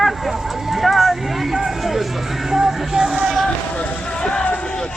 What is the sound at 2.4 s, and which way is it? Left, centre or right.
Music, centre.